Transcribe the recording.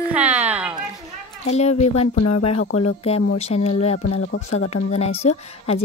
খাওঁ। Hello' everyone, পুনৰবাৰ সকলোকে মোৰ চেনেললৈ আপোনালোকক স্বাগতম জনাইছোঁ। আজি।